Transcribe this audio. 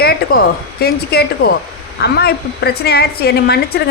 கேட்டுக்கோ, கெஞ்சி கேட்டுக்கோ. அம்மா இப்போ பிரச்சனை ஆயிடுச்சு, என்னை மன்னிச்சிருங்க.